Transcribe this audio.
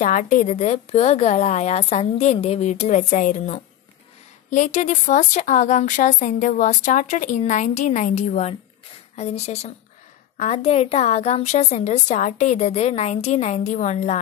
Start ചെയ്തത് pure ഗേളായ സന്ധ്യന്റെ വീട്ടിൽ വെച്ചായിരുന്നു. Later the first Akanksha centre was started in 1991. അതിനുശേഷം ആദ്യമായിട്ട് ആകാംക്ഷ സെൻറ്റർ സ്റ്റാർട്ട് ചെയ്തത് 1991-ലാണ്.